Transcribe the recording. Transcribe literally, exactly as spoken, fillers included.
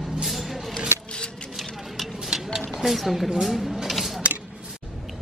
Please don't get one.